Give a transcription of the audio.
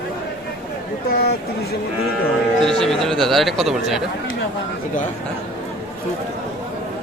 এটা 30-এর মধ্যে নিতে হবে। 30-এর ভিতরে দাদা। এটা কত বলছেন এটা? এটা? হ্যাঁ।